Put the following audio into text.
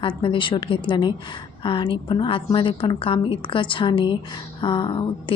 आतमध्ये शूट घेतलं नाही. आणि पण आतमध्ये पण काम इतकं छान आहे. ते.